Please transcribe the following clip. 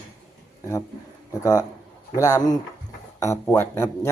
นะครับ แล้วก็เวลามันปวดนะครับ